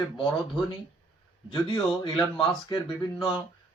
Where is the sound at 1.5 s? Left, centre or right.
Centre.